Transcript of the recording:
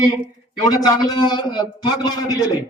एवढं चांगलं पद मला दिलेलं आहे.